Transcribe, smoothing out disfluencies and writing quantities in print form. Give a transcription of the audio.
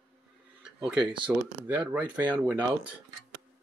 Okay, so that right fan went out.